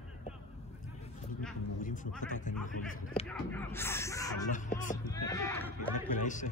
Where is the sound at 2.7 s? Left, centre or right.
Left.